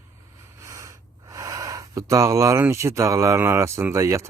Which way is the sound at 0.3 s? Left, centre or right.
Right.